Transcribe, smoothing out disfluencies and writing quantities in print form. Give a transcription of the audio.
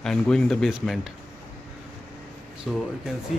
and going in the basement. So you can see.